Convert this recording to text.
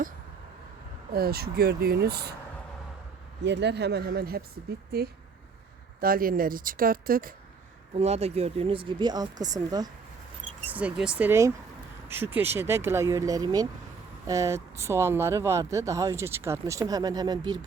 Şu gördüğünüz yerler hemen hemen hepsi bitti. Dalyenleri çıkarttık. Bunlar da gördüğünüz gibi alt kısımda size göstereyim. Şu köşede glayöllerimin soğanları vardı. Daha önce çıkartmıştım. Hemen hemen bir